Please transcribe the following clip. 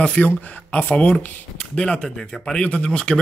A favor de la tendencia. Para ello tendremos que ver.